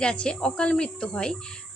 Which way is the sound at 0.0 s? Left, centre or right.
Left.